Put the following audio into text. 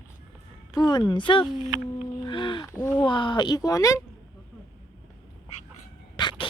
분수. 우와, 이거는 바퀴.